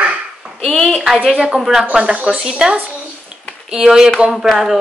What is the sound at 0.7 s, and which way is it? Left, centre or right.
Speech, centre.